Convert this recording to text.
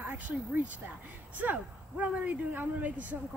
Actually reach that. So what I'm going to be doing, I'm going to make something called